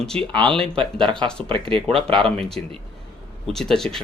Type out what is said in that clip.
నుంచి ఆన్లైన్ దరఖాస్తు ప్రక్రియ కూడా ప్రారంభించింది. ఉచిత శిక్షణ.